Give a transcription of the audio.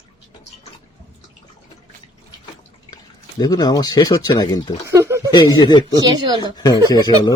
দেখুন আমার শেষ হচ্ছে না কিন্তু, এই যে দেখুন শেষ হলো। শেষ হলো।